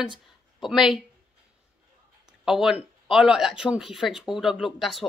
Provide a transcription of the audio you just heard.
But me, I like that chunky French bulldog look. That's what